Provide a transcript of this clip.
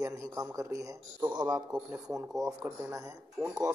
या नहीं काम कर रही है। तो अब आपको अपने फ़ोन को ऑफ़ कर देना है। फ़ोन को ऑफ।